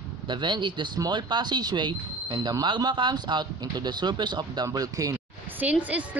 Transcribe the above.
The vent is the small passageway when the magma comes out into the surface of the volcano. Since it's